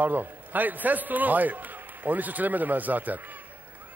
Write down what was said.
Pardon. Hayır, ses tonu. Hayır. Onun için söylemedim ben zaten.